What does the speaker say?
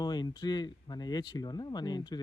Entry মানে ছিল না, মানে এন্ট্রি।